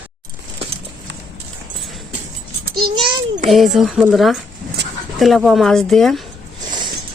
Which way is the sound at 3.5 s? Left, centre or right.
Centre.